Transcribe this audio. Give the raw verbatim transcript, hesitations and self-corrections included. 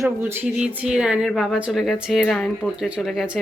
সব গুছিয়ে দিয়েছি, রায়নের বাবা চলে গেছে, রায়ন পড়তে চলে গেছে।